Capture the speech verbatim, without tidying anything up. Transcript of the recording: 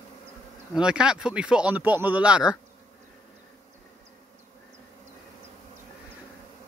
And I can't put my foot on the bottom of the ladder.